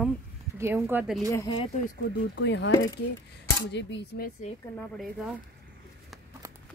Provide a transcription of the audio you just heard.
गेहूं का दलिया है तो इसको दूध को यहाँ रख के मुझे बीच में सेक करना पड़ेगा।